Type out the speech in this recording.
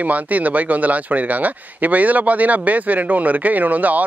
மாற்றி இந்த பைக் வந்து லான்ச் பண்ணியிருக்காங்க. இப்போ இதில் பார்த்தீங்கன்னா பேஸ் வேரியண்ட்டும் ஒன்று இருக்குது, இன்னொன்று வந்து.